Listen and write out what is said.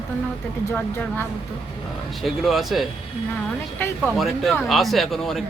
হতো, একটু জ্বর জ্বর ভাব হতো। সেগুলো আছে? না, অনেকটাই কম। অনেকটাই আছে এখনো অনেক।